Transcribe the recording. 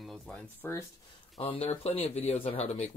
Those lines first. There are plenty of videos on how to make